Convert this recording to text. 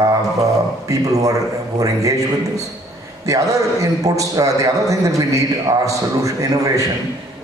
People who are engaged with this. The other inputs, the other thing that we need are solution, innovation.